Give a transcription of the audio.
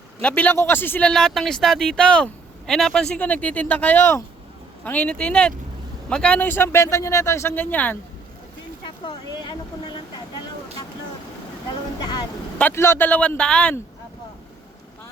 Nabilang ko kasi sila lahat ng isda dito. Eh napansin ko nagtitinda kayo. Ang init-init. Magkano isang benta nyo nito, isang ganyan? Tinta po, eh ano ko na lang ta, dalawa, tatlo, 200. Tatlo, 200. Opo.